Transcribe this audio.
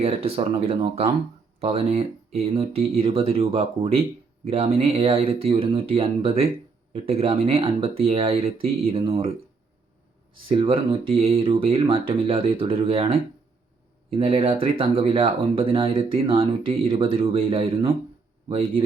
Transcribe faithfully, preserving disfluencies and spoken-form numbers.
Carrot സ്വർണ്ണവില നോക്കാം. പവന് എഴുന്നൂറ്റി ഇരുപത് രൂപ കൂടി. ഗ്രാമിന് ഏഴായിരത്തി ഒരുന്നൂറ്റി അൻപത്, എട്ട് ഗ്രാമിന് അൻപത്തി ഏഴായിരത്തി ഇരുന്നൂറ്. സിൽവർ നൂറ്റി ഏഴ് രൂപയിൽ മാറ്റമില്ലാതെ തുടരുകയാണ്. ഇന്നലെ രാത്രി തങ്കവില ഒൻപതിനായിരത്തി നാനൂറ്റി ഇരുപത് രൂപയിലായിരുന്നു. വൈകി.